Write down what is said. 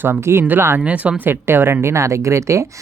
స్వామికి. ఇందులో ఆంజనేయ స్వామి సెట్ ఎవరండి నా దగ్గర అయితే.